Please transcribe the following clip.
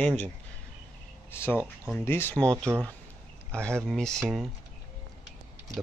Engine. So on this motor I have missing the